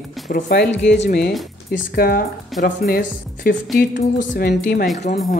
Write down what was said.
Profile gauge में इसका roughness 50 to 70 micron.